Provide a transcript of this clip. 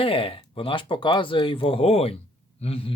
Вона ж показує і вогонь. Угу.